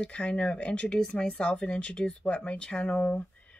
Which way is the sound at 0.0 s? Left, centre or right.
Left.